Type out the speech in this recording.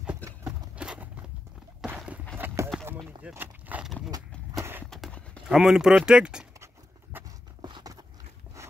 Harmony protect.